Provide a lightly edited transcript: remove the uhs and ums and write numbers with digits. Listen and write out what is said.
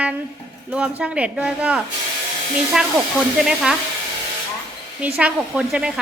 รวมช่างเด็ดด้วยก็ มีช่าง6คนใช่ไหมคะ มีช่าง6คนใช่ไหมคะ